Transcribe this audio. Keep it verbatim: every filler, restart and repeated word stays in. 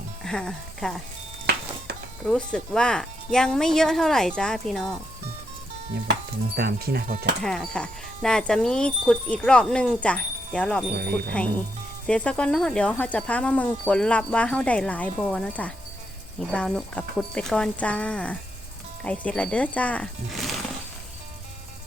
อ่าค่ะ รู้สึกว่ายังไม่เยอะเท่าไหร่จ้าพี่น้อง ยังบอกตรงตามที่น่าพอใจ ค่ะค่ะ น่าจะมีขุดอีกรอบหนึ่งจ้ะ เดี๋ยวรอบนี้ขุดให้เสียสักก่อนเนาะเดี๋ยวเราจะพามาเมืองผลลัพธ์ว่าเฮาได้หลายบ่เนาะจ้ะ นี่บ่าวนุกับขุดไปก่อนจ้า ไก่เสร็จแล้วเด้อจ้า